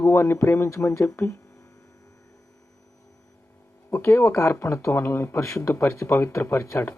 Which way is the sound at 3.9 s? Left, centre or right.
Left.